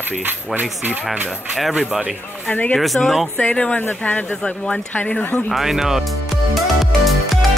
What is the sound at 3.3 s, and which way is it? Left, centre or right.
Speech, left.